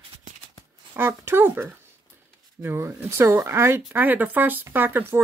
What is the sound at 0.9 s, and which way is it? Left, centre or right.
Speech, right.